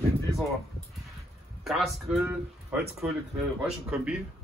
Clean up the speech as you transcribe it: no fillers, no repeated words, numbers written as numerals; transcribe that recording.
In dieser Gasgrill, Holzkohlegrill, Räucherkombi.